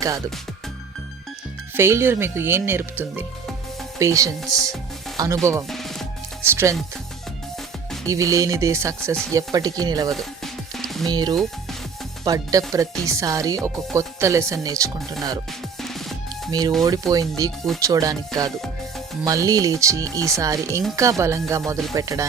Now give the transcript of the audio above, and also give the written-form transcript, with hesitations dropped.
కాదు. ఫెయిల్యూర్ మీకు ఏం నేర్పుతుంది? పేషెన్స్, అనుభవం, స్ట్రెంగ్త్. ఇవి లేనిదే సక్సెస్ ఎప్పటికీ నిలవదు. మీరు పడ్డ ప్రతిసారి ఒక కొత్త లెసన్ నేర్చుకుంటున్నారు. మీరు ఓడిపోయింది కూర్చోవడానికి కాదు, మళ్ళీ లేచి ఈసారి ఇంకా బలంగా మొదలు పెట్టడానికి.